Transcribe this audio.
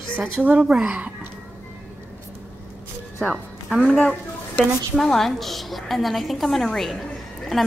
Such a little brat. So I'm gonna go finish my lunch, and then I think I'm gonna read. And I'm